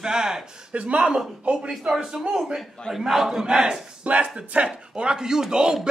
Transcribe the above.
Facts. His mama hoping he started some movement like Malcolm X. Blast the tech, or I could use the old.